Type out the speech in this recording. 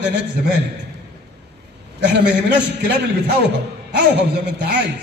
ده نادي الزمالك. إحنا ما يهمناش الكلاب اللي بتهوهو، هوهو زي ما انت عايز.